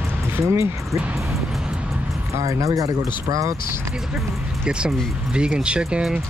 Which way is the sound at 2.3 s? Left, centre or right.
Right.